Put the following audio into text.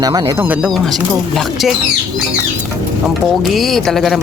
Naman, ito ang ganda oh, singko. Black check. Ang pogi talaga ng.